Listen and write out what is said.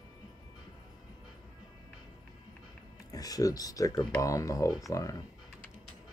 I should sticker bomb the whole thing.